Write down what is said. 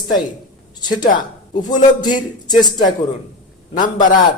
স্থায়ী, সেটা উপলব্ধির চেষ্টা করুন। নাম্বার 8।